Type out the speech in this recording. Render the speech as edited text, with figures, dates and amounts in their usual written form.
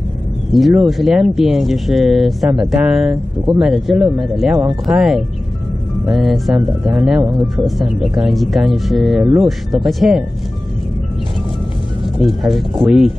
一路是两边就是300杆，如果买到这路卖到2万块，300杆2万块出300杆，一杆就是60多块钱，哎，还是贵。